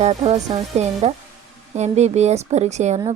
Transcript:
ಅಥವಾ ಸಂಸ್ಥೆಯಿಂದ MBBS ಪರೀಕ್ಷೆಯನ್ನು.